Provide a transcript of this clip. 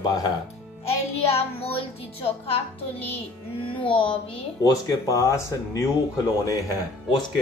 है। Egli ha molti giocattoli nuovi. उसके पास new खिलौने हैं। उसके।